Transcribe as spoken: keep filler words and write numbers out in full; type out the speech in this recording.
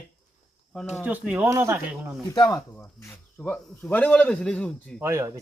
বুঝছস নি? ও ন থাকে কোনো। কিতা মাতো? সুপারি বলে বেশি শুনছি। হয় হয়।